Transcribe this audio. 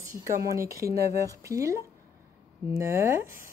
Ici, comme on écrit 9 heures pile, 9.